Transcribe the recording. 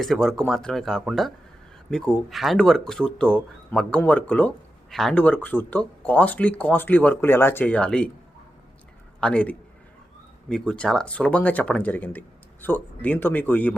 చేసే వర్క్ మాత్రమే కాకుండా మీకు హ్యాండ్ వర్క్ సూత్తో, మగ్గం వర్క్లో హ్యాండ్ వర్క్ సూత్తో కాస్ట్లీ కాస్ట్లీ వర్కులు ఎలా చేయాలి అనేది మీకు చాలా సులభంగా చెప్పడం జరిగింది. సో దీంతో మీకు ఈ